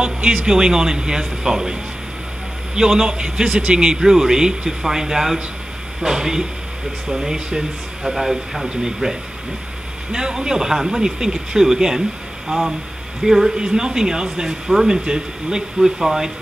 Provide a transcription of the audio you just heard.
What is going on in here is the following. You're not visiting a brewery to find out from the explanations about how to make bread. Now, on the other hand, when you think it through again, beer is nothing else than fermented, liquefied